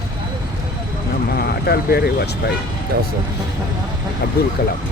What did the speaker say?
ನಮ್ಮ ಅಟಲ್ ಬಿಹಾರಿ ವಾಜಪೇಯಿ. ಯಾವ ಸರ್? ಅಬ್ದುಲ್ ಕಲಾಂ.